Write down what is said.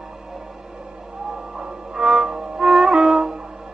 (no speech)